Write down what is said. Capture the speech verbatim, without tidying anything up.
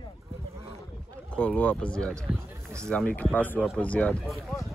Colou, rapaziada. Esses amigos que passou, rapaziada.